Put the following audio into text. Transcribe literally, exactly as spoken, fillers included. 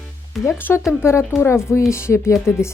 Якщо температура вище п'ятдесяти.